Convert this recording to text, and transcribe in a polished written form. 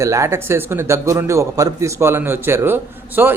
LaTeX వేసుకుని దగ్గరుండి ఒక పరుపు తీసుకోవాలని వచ్చారు. సో